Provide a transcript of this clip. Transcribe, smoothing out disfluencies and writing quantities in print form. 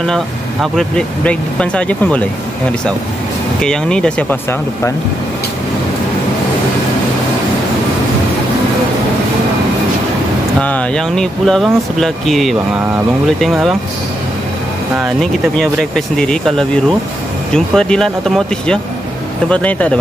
Nak upgrade brake depan saja pun boleh, jangan risau. Okey, yang ni dah siap pasang depan. Yang ni pula bang sebelah kiri bang. Abang boleh tengok bang. Ni kita punya brake pad sendiri, kalau biru. Jumpa di Lan Automotive je. Tempat lain tak ada bang.